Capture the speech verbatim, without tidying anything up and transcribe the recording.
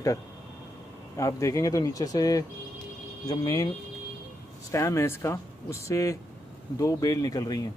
आप देखेंगे तो नीचे से जो मेन स्टैम है इसका, उससे दो बेल निकल रही हैं।